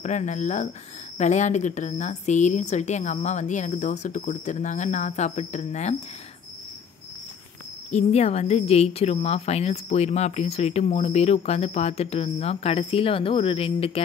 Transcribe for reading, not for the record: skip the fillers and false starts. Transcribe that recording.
அப்புறம் நல்லா விளையாண்டுக்கிட்டு இருந்தான். சரின்னு சொல்லிட்டு எங்கள் அம்மா வந்து எனக்கு தோசை சுட்டு கொடுத்துருந்தாங்க. நான் சாப்பிட்டு இருந்தேன். இந்தியா வந்து ஜெயிச்சிருமா, ஃபைனல்ஸ் போயிருமா அப்படின்னு சொல்லிட்டு 3 பேரும் உட்காந்து பார்த்துட்டு இருந்தோம். கடைசியில் வந்து ஒரு 2